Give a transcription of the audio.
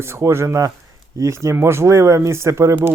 Схоже на їхнє можливе місце перебування.